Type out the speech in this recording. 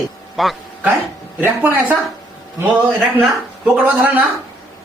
काय रॅक पण आहे असा? मग रॅक ना तो कडवा झाला ना.